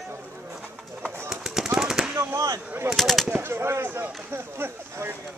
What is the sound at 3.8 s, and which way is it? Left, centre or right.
Run, right.